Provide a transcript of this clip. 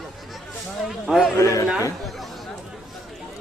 এই আর কি।